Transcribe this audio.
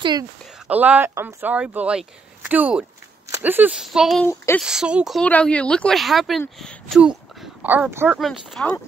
A lot, I'm sorry, but like, dude, it's so cold out here. Look what happened to our apartment's fountain.